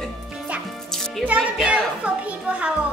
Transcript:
Peace out. Here we go. Tell the beautiful people how old.